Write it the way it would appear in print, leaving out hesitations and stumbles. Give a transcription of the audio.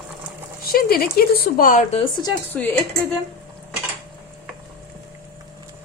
Şimdilik 7 su bardağı sıcak suyu ekledim.